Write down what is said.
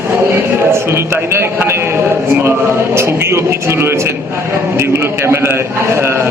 শুধু তাই না, এখানে ছবিও কিছু রয়েছেন যেগুলো ক্যামেরায়।